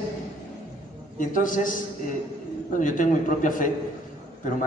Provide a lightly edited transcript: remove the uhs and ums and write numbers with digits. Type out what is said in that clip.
Y entonces, bueno, yo tengo mi propia fe, pero me